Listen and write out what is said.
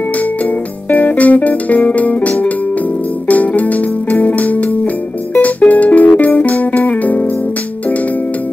(no speech)